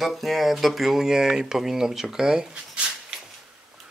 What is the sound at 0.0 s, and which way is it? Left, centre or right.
Speech, centre.